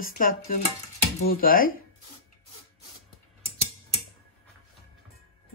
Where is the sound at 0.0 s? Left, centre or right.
Left.